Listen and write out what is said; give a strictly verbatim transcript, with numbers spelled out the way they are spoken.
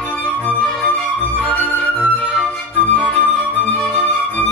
(no speech)